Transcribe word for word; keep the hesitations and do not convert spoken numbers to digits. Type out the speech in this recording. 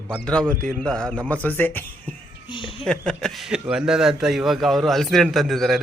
ಭದ್ರಾವತಿಯಿಂದ ನಮ್ಮ ಸೊಸೆ ವಂದನ ಅಂತ ಇವಾಗ ಅವರು ಹಲಸಿನ ಹಣ್ಣು ತಂದಿದ್ದಾರೆ.